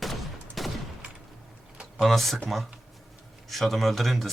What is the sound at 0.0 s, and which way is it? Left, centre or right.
Fusillade, centre.